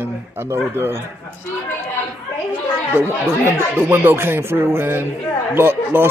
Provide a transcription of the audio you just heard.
I know the window came through and lost.